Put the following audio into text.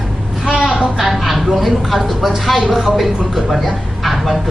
ถ้าต้องการอ่านดวงให้ลูกค้ารู้สึกว่าใช่ว่าเขาเป็นคนเกิดวันเนี้ยอ่านวันเกิด